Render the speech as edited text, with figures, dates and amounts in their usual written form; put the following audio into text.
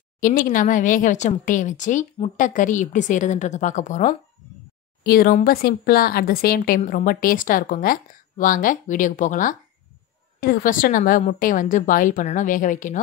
இன்றைக்கி நாம் வேக வச்ச முட்டையை வச்சு முட்டைக்கறி எப்படி செய்கிறதுன்றதை பார்க்க போகிறோம். இது ரொம்ப சிம்பிளாக at the same time ரொம்ப டேஸ்ட்டாக இருக்குங்க. வாங்க வீடியோக்கு போகலாம். இதுக்கு ஃபஸ்ட்டு நம்ம முட்டையை வந்து பாயில் பண்ணணும், வேக வைக்கணும்.